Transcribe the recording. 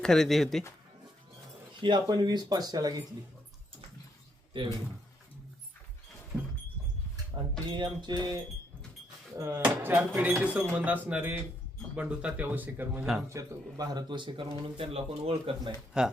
खरेदी होती? ही आपण 20,500ला घेतली त्यावेळी. आणि ती आमचे चार पिढीचे संबंध असणारे बंडू तात्या वशेकर, म्हणजे आमच्यात भारत वशेकर म्हणून त्यांना कोण ओळखत नाही.